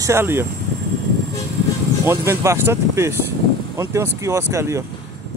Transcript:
É ali, ó. Onde vende bastante peixe. Onde tem uns quiosques ali, ó.